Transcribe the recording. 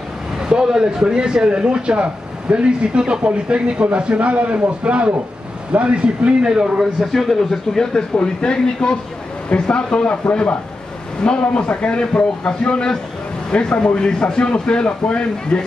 Toda la experiencia de lucha del Instituto Politécnico Nacional ha demostrado la disciplina y la organización de los estudiantes politécnicos está a toda prueba. No vamos a caer en provocaciones. Esta movilización ustedes la pueden